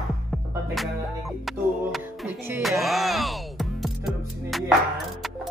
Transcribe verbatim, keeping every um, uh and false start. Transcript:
Tempat pegangannya gitu. Lucu ya. Terus sini aja ya.